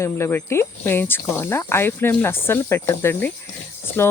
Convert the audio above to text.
ఫ్లేమ్లో పెట్టి వేయించుకోవాలా. హై ఫ్లేమ్లో అస్సలు పెట్టద్దండి, స్లో.